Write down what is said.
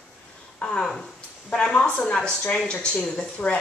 But I'm also not a stranger to the threat.